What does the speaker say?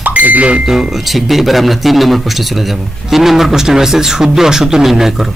এগুলো তো শিখবে। এবার আমরা 3 নম্বর প্রশ্নে চলে যাব। 3 নম্বর প্রশ্নে রয়েছে শুদ্ধ অশুদ্ধ নির্ণয় করো।